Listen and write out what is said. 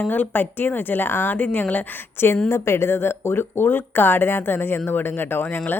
ഞങ്ങൾ പറ്റിയെന്ന് വെച്ചാൽ ആദ്യം ഞങ്ങൾ ചെന്ന് പെടുന്നത് ഒരു ഉൾക്കാടിനകത്ത് തന്നെ ചെന്ന് പെടും കേട്ടോ ഞങ്ങൾ.